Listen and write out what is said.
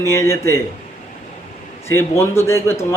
নিয়ে যেতে। সেই বন্ধু দেখবে তোমার।